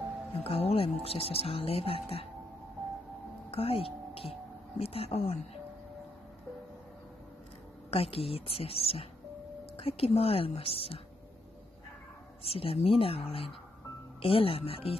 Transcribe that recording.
Jonka olemuksessa saa levätä kaikki, mitä on. Kaikki itsessä, kaikki maailmassa, sillä minä olen elämä.